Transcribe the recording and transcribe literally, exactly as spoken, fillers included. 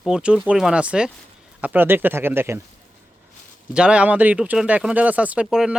প্রচুর পরিমাণ আছে, আপনারা দেখতে থাকেন। দেখেন, যারা আমাদের ইউটিউব চ্যানেলটা এখনও যারা সাবস্ক্রাইব করেন না।